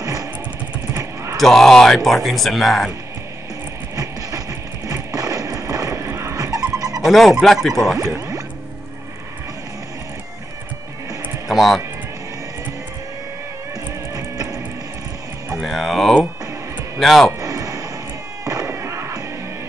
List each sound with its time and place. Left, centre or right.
0.0 s motorcycle: right
1.3 s speech: centre
3.9 s music: right
6.3 s squeal: right
7.0 s speech: centre
11.4 s speech: centre
14.1 s music: right
15.6 s music: centre
17.0 s speech: centre
17.4 s a sound: right
18.4 s fireworks: right
18.7 s fireworks: right